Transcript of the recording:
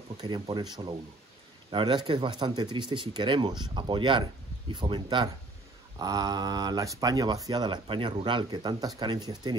Pues querían poner solo uno. La verdad es que es bastante triste y si queremos apoyar y fomentar a la España vaciada, la España rural, que tantas carencias tiene.